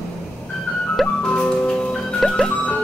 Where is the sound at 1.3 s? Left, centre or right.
Left.